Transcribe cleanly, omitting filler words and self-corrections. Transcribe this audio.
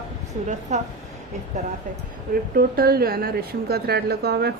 खूबसूरत सा इस तरह से। और टोटल जो है ना रेशम का थ्रेड लगा हुआ है।